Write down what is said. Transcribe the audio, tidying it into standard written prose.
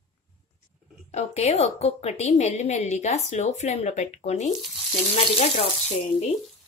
Okay, ఒక్కొక్కటి మెల్లిమెల్లిగా slow ఫ్లేమ్లో పెట్టుకొని నెమ్మదిగా డ్రాప్ చేయండి.